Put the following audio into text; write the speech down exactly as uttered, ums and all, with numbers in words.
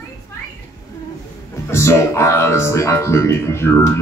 So I honestly, I couldn't even hear.